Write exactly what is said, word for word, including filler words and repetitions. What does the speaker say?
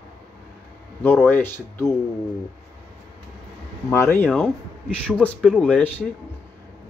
noroeste do Maranhão e chuvas pelo leste.